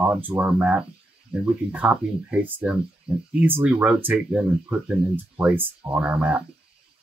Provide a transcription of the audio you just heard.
Onto our map, and we can copy and paste them and easily rotate them and put them into place on our map.